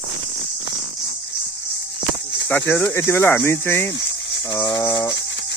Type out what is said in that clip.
साथीहरू, यति बेला हामी चाहिँ।